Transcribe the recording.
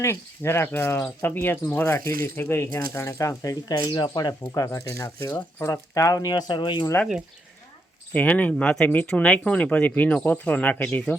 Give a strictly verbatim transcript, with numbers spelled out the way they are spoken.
ને જરાક અ, તબિયત મોરા ઢીલી થઈ ગઈ છે, અટાણે કામ તડકા એવા પડે, ભૂકા કાઢી નાખે એવા. થોડાક તાવની અસર હોય એવું લાગે તે હેને માથે મીઠું નાખ્યું ને પછી ભીનો કોથળો નાખી દીધો.